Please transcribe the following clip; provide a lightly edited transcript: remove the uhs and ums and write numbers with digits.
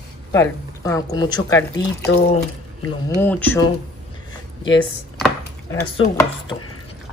Con mucho caldito, no mucho. Y es a su gusto.